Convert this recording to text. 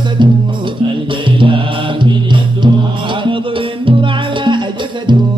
الجيلان من يده. يضوي النور على جسده.